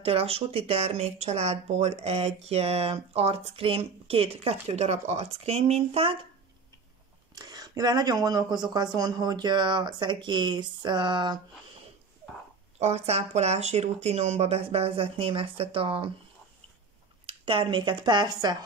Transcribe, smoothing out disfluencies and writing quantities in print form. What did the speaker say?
A Suti termékcsaládból egy arckrém, kettő darab arckrém mintát. Mivel nagyon gondolkozok azon, hogy az egész arcápolási rutinomba bevezetném ezt a terméket, persze,